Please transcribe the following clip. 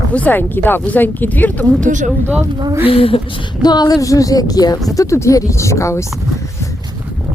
Вузенький, да, вузенький двір, тому тут Дуже удобно. Ну, але вже ж як є. Зато тут є річка ось.